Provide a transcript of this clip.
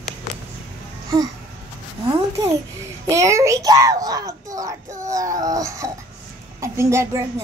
Okay, here we go. I think I broke.